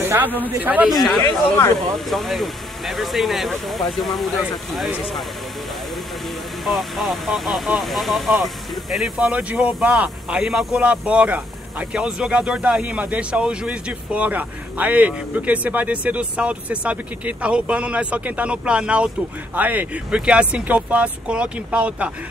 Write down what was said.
Eu não deixava nunca. Só um minuto. Never say never. Vou fazer uma mudança aqui, necessária. Ó, ó, ó, ó, ó, ó, ó, ó. Ele falou de roubar, a rima colabora. Aqui é o jogador da rima, deixa o juiz de fora. Aí, porque você vai descer do salto, você sabe que quem tá roubando não é só quem tá no Planalto. Aí, porque é assim que eu faço, coloca em pauta.